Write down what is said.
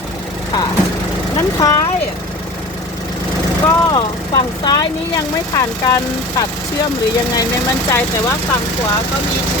ค่ะ ด้านท้าย ก็ฝั่งซ้ายนี้ยังไม่ผ่านการตัดเชื่อมหรือยังไงไม่มั่นใจ แต่ว่าฝั่งขวาก็มีเชื่